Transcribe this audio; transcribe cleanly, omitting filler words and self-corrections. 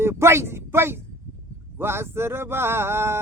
पैज पैज वासरबा.